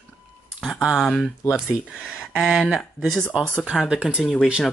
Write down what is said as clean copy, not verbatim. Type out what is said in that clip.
Loveseat. And this is also kind of the continuation of